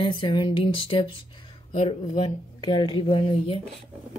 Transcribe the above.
17 steps और 1 calorie burn हुई है।